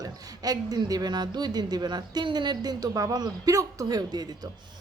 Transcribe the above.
একদিন দিবে না, 2 দিন দিবে না, 3 দিনের দিন তো বাবা মা বিরক্ত হয়েও দিয়ে দিত।